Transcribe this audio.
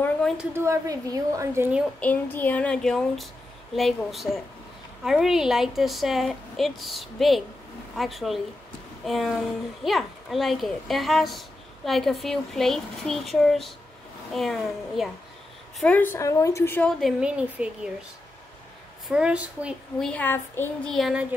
We're going to do a review on the new Indiana Jones Lego set. I really like this set. It's big, actually. And yeah, I like it. It has like a few play features and yeah. First, I'm going to show the minifigures. First, we have Indiana Jones.